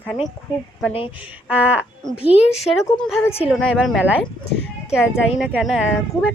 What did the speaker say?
এখানে খুব মানে ভিড় সেরকমভাবে ছিল না এবার মেলায়, জানি না কেন খুব।